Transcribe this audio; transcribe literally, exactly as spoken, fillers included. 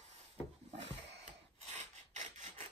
Like.